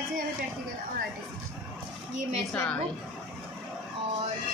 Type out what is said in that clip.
यहाँ पे प्रैक्टिकल और आर्टिस्ट। ये मैथ्स बुक और।